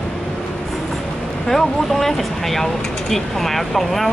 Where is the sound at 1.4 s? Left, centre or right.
Centre.